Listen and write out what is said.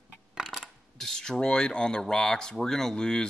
Destroyed on the rocks. We're going to lose.